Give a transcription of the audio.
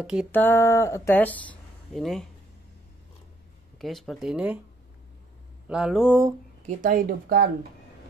Kita tes ini. Oke, seperti ini. Lalu kita hidupkan.